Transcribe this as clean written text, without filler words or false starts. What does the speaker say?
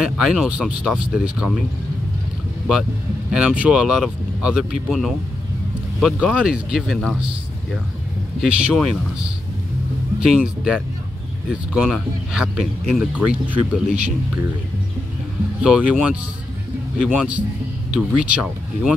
I know some stuff that is coming, and I'm sure a lot of other people know, but God is giving us, yeah, He's showing us things that is gonna happen in the Great Tribulation period. So He wants to reach out. He wants